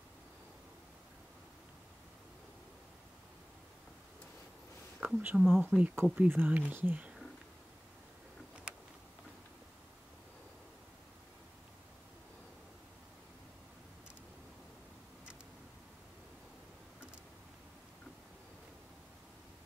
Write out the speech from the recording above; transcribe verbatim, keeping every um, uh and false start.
Kom eens omhoog met je kopje, vadertje.